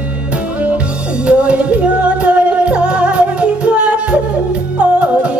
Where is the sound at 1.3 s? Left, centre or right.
Right.